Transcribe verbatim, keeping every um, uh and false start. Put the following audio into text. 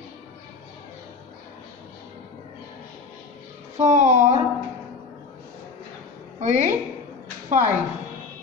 Four, eight, five.